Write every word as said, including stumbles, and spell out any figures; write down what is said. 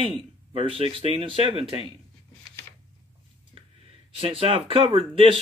Verse sixteen and seventeen. Since I've covered this